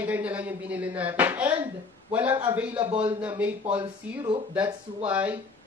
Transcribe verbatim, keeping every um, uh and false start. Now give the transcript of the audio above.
Na lang yung binili natin. And walang available na maple syrup. That's why